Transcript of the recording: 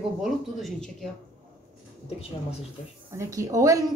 O bolo tudo, gente, aqui, ó. Tem que tirar a massa de trás. Olha aqui. Ou ele